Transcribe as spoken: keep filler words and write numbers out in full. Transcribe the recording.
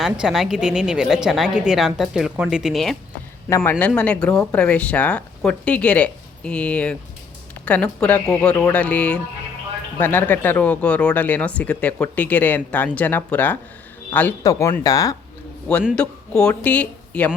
ನಾನು ಚೆನ್ನಾಗಿದ್ದೀನಿ, ನೀವೆಲ್ಲ ಚೆನ್ನಾಗಿದ್ದೀರಾ ಅಂತ ತಿಳ್ಕೊಂಡಿದ್ದೀನಿ. ನಮ್ಮ ಅಣ್ಣನ ಮನೆ ಗೃಹ ಪ್ರವೇಶ ಕೊಟ್ಟಿಗೆರೆ, ಈ ಕನಕಪುರಕ್ಕೆ ಹೋಗೋ ರೋಡಲ್ಲಿ, ಬನ್ನೇರುಘಟ್ಟ ಹೋಗೋ ರೋಡಲ್ಲಿ ಏನೋ ಸಿಗುತ್ತೆ ಕೊಟ್ಟಿಗೆರೆ ಅಂತ, ಅಂಜನಾಪುರ. ಅಲ್ಲಿ ತೊಗೊಂಡ ಒಂದು ಕೋಟಿ.